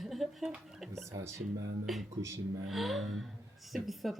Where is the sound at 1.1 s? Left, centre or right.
Right.